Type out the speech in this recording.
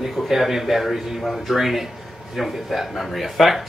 Nickel cadmium batteries and you want to drain it, you don't get that memory effect.